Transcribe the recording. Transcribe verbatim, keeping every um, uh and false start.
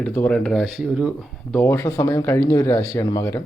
എടുത്തു പറയേണ്ട രാശി. ഒരു ദോഷ സമയം കഴിഞ്ഞ ഒരു രാശിയാണ് മകരം.